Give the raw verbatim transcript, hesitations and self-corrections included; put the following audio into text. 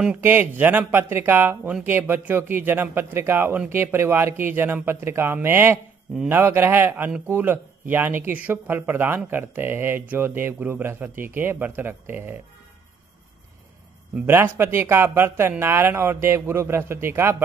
उनके जन्म पत्रिका, उनके बच्चों की जन्म पत्रिका, उनके परिवार की जन्म पत्रिका में नवग्रह अनुकूल यानी कि शुभ फल प्रदान करते हैं जो देवगुरु बृहस्पति के व्रत रखते हैं। बृहस्पति का व्रत नारायण और देवगुरु बृहस्पति का।